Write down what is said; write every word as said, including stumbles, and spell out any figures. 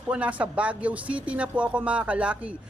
Po, nasa Baguio City na po ako, mga kalaki.